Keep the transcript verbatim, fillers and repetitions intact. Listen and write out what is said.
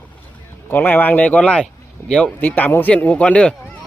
ก่อนไล่วางใดก่อนไล่เดี๋ยวติดตามของเซียนอูก่อนเด้อ